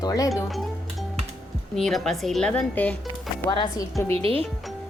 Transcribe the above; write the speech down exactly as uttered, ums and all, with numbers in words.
ತೊಳೆದು ನೀರ ಪಸೆ ಇಲ್ಲದಂತೆ ಒರಸಿ ಇಟ್ಟು ಬಿಡಿ.